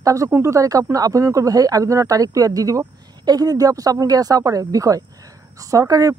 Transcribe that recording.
তাৰপিছত কোনটো তাৰিখ আপোনাৰ আবেদন কৰিব, সেই আবেদনৰ তাৰিখটো ইয়াত দি দিব। এইখিনি দিয়াৰ পিছত আপোনালোকে ইয়াত চাব পাৰে, বিষয় চৰকাৰী।